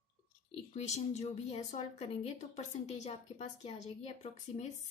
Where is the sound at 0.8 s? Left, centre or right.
Left.